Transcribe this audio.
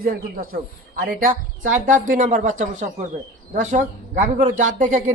দর্শক। আর এটা 4 দাঁত 2 নাম্বার বাচ্চা প্রসব করবে। দর্শক, গাভী গরু জাত দেখে।